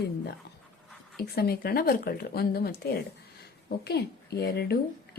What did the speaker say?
ಈಗ ಸಮೀಕರಣ ಬರ್ಕೊಳ್ರಿ, 1 ಮತ್ತು 2. ಓಕೆ, 2.